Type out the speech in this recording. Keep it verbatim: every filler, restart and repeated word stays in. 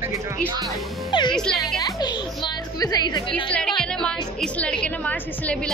इस इस लड़के मास्क में सही शक्ल। इस लड़के ने मास्क इस लड़के ने मास्क इसलिए भी।